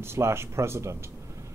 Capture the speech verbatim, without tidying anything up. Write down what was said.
Slash president.